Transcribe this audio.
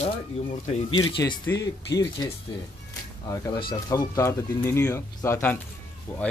Yumurtayı bir kesti, pir kesti. Arkadaşlar tavuklar da dinleniyor. Zaten bu.